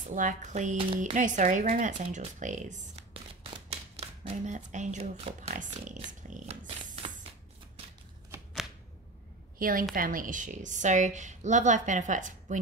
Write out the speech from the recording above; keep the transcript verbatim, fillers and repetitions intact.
Likely, no, sorry, Romance Angels, please. Romance Angel for Pisces, please. Healing family issues. So love life benefits. We